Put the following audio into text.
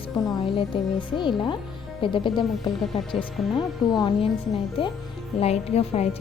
Spoon oil అయితే వేసి ఇలా పెద్ద పెద్ద ముక్కలుగా కట్ చేసుకున్న 2 ఆనియన్స్ని అయితే లైట్గా ఫ్రై.